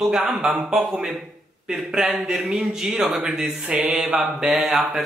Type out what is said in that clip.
Gamba, un po' come per prendermi in giro, come per dire se vabbè, ha perso.